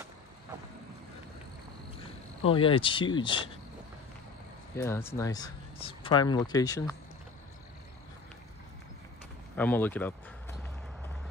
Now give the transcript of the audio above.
Oh yeah, it's huge. Yeah, that's nice. It's prime location. I'm gonna look it up.